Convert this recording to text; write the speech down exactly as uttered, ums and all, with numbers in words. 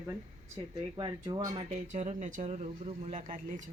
છે. તો એકવાર જોવા માટે જરૂર ને જરૂર રૂબરૂ મુલાકાત લેજો.